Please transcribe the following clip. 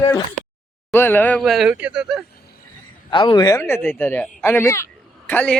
બોલ હવે, બોલ, હું કેતો હતો? આવું એમ ને તે તારે અને ખાલી.